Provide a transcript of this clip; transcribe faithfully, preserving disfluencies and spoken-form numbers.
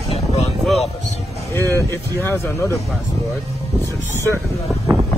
Can't run for Well, office. If he has another passport, certain.